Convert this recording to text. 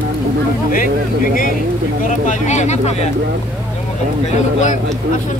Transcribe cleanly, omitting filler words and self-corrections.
Wingi ora payu ya.